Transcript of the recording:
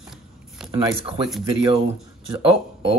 A nice quick video. Just, oh.